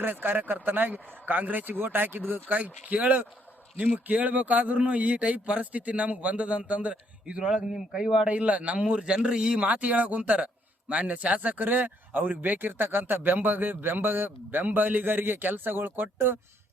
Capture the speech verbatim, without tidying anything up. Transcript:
ಕಾಂಗ್ರೆಸ್ ಕಾರ್ಯಕರ್ತನಾಗಿ ಕಾಂಗ್ರೆಸ್ಸಿಗೆ ಓಟ್ ಹಾಕಿದ್ದಕ್ಕಾಗಿ ಕೇಳ ನಿಮ್ಗೆ ಕೇಳ್ಬೇಕಾದ್ರೂ ಈ ಟೈಪ್ ಪರಿಸ್ಥಿತಿ ನಮ್ಗೆ ಬಂದದಂತಂದ್ರೆ ಇದ್ರೊಳಗೆ ನಿಮ್ಮ ಕೈವಾಡ ಇಲ್ಲ. ನಮ್ಮೂರು ಜನರು ಈ ಮಾತು ಹೇಳಕ್ ಕುಂತಾರ. ಮಾನ್ಯ ಶಾಸಕರೇ ಅವ್ರಿಗೆ ಬೇಕಿರ್ತಕ್ಕಂಥ ಬೆಂಬ ಬೆಂಬ ಬೆಂಬಲಿಗರಿಗೆ ಕೆಲಸಗಳು ಕೊಟ್ಟು.